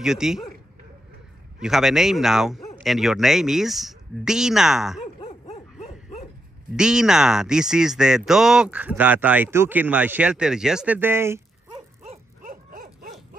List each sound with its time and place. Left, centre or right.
0.0 s speech: centre
1.6 s speech: centre
5.2 s bow-wow: left
6.8 s speech: centre
12.1 s livestock: right